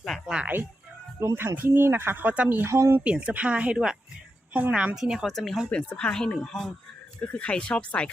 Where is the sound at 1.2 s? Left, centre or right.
Right.